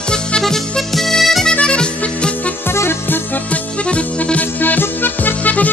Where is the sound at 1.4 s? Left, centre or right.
Left.